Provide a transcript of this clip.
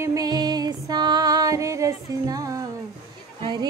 में सार रसना, हर।